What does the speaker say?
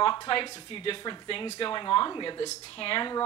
Rock types, a few different things going on. We have this tan rock.